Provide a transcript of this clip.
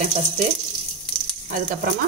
First. அதுக்கப்புறமா.